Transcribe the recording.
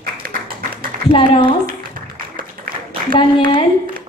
كلارنس، دانيال.